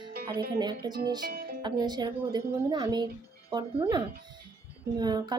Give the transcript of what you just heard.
আর এখানে একটা জিনিস আপনাদের শেয়ার করবো, দেখুন বন্ধুরা, আমি এই পটগুলো না।